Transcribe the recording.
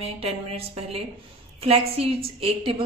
10 minutes पहले। Flax seeds 1 table.